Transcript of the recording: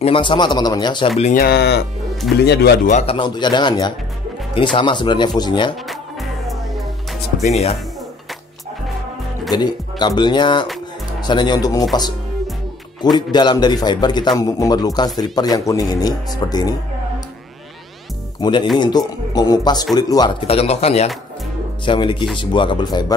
Memang sama teman-teman ya, saya belinya dua-dua karena untuk cadangan ya. Ini sama sebenarnya fungsinya. Seperti ini ya. Jadi kabelnya seandainya untuk mengupas kulit dalam dari fiber, kita memerlukan stripper yang kuning ini seperti ini. Kemudian ini untuk mengupas kulit luar. Kita contohkan ya. Saya memiliki sebuah kabel fiber.